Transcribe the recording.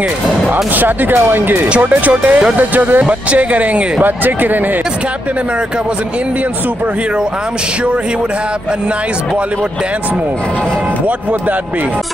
हम शादी करवाएंगे। छोटे छोटे छोटे छोटे बच्चे करेंगे। बच्चे करेंगे। If Captain America was an Indian superhero, I'm sure he would have a nice Bollywood dance move. What would that be?